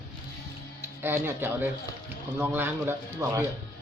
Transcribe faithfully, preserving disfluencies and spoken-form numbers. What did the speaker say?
แอร์เนี่ยแจ๋วเลย ผมลองล้างดูแล้วที่บอกพี่อะ